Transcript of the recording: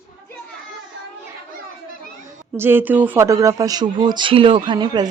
যেহেতু ফটোগ্রাফার শুভ ছিল ওখানে।